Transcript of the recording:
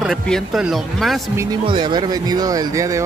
Arrepiento en lo más mínimo de haber venido el día de hoy.